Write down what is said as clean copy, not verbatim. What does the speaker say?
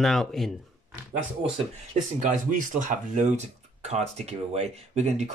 Now in. That's awesome. Listen, guys, we still have loads of cards to give away. We're going to do.